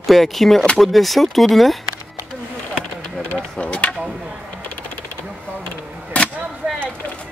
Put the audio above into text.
Pé aqui apodreceu tudo, né?